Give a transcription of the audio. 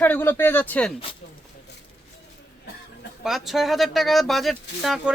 শাড়িগুলো পেয়ে যাচ্ছেন 5-6 হাজার টাকা বাজেট না করে।